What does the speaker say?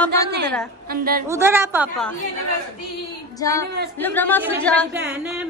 पापा किधर है? अंदर। उधर है पापा। जा लुबना मासी जा। बहन है।